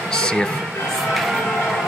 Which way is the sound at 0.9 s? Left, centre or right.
Centre.